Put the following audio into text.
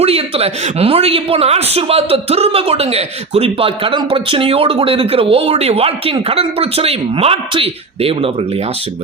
ஊழியத்துல மூழ்கி போன ஆசீர்வாதத்தை திரும்ப கொடுங்க. குறிப்பா கடன் பிரச்சனையோடு கூட இருக்கிற ஒவ்வொருடைய வாழ்க்கையின் கடன் பிரச்சனை மாற்றி தேவன் அவர்களை ஆசீர்வதி.